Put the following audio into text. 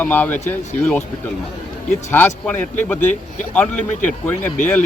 આવે છે સિવિલ હોસ્પિટલમાં. એ છાશ પણ એટલી બધી કે અનલિમિટેડ, કોઈને 2.